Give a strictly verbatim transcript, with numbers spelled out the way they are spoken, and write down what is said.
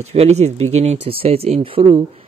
Reality is beginning to set in through.